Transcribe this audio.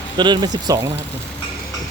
จะเดินเป็น12นะครับ